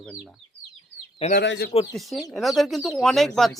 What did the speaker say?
না। এনারা এই যে করতেছে, এনাদের কিন্তু অনেক বাচ্চা।